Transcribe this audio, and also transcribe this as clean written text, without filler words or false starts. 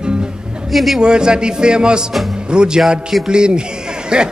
In the words of the famous Rudyard Kipling.